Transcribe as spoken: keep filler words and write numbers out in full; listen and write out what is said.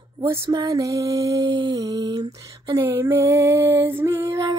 What's my name? My name is Mira.